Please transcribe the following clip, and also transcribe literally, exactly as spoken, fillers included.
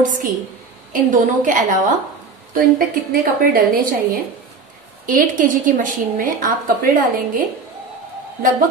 की इन दोनों के अलावा, तो इन पे कितने कपड़े डलने चाहिए। एट के जी की मशीन में आप कपड़े डालेंगे लगभग।